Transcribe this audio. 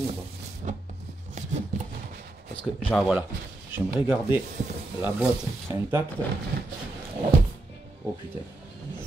Parce que, genre, voilà, j'aimerais garder la boîte intacte. Oh putain.